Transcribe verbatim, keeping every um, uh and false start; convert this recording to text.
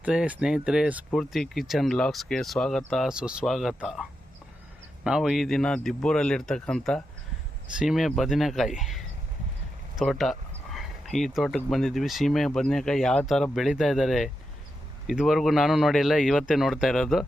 ನಮಸ್ತೆ ಸ್ನೇಹಿತರೆ, ಸ್ಫೂರ್ತಿ ಕಿಚನ್ ವ್ಲಾಗ್ಸ್ಗೆ ಸ್ವಾಗತ ಸುಸ್ವಾಗತ. ನಾವು ಈ ದಿನ ದಿಬ್ಬೂರಲ್ಲಿರ್ತಕ್ಕಂಥ ಸೀಮೆ ಬದನೆಕಾಯಿ ತೋಟ, ಈ ತೋಟಕ್ಕೆ ಬಂದಿದ್ವಿ. ಸೀಮೆ ಬದನೆಕಾಯಿ ಯಾವ ಥರ ಬೆಳೀತಾ ಇದ್ದಾರೆ ಇದುವರೆಗೂ ನಾನು ನೋಡಿಲ್ಲ, ಇವತ್ತೇ ನೋಡ್ತಾ ಇರೋದು.